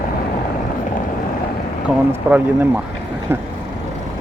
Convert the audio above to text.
Кого насправді нема.